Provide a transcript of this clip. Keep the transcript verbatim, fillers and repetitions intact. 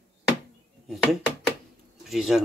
यो चाहिँ फ्रिजर।